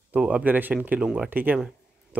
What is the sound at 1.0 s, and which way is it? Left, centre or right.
Speech, centre.